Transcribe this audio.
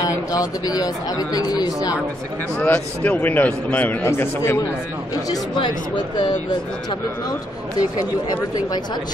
And all the videos, everything you use now. So that's still Windows at the moment. I guess I can. It just works with the tablet mode, so you can do everything by touch.